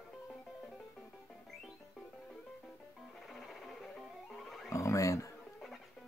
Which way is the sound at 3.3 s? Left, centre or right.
Centre.